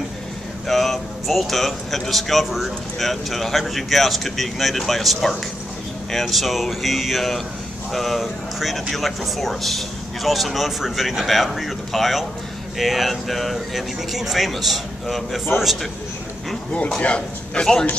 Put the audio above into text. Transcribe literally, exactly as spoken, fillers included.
Uh, Volta had discovered that uh, hydrogen gas could be ignited by a spark, and so he uh, uh, created the electrophorus. He's also known for inventing the battery or the pile, and uh, and he became famous. Um, at first, it, hmm? Volt, yeah. The Volt.